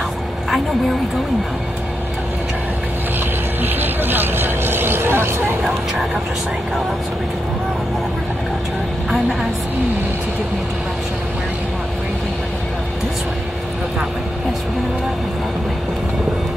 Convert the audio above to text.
I know, where are we going though? Down the track. We can't go down the track. I'm not saying down the track. I'm just saying go out so we can pull out and then we're gonna go track. I'm asking you to give me a direction of where you think we're gonna go. This way. Go that way. Yes, we're gonna go that way probably.